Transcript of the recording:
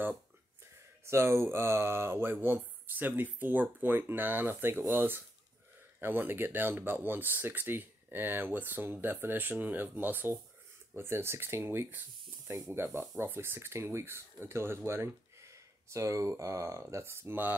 Up. So I weigh 174.9, I think it was. I want to get down to about 160, and with some definition of muscle within 16 weeks. I think we got about roughly 16 weeks until his wedding. So that's my